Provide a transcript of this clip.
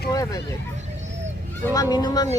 Forever. Minumum.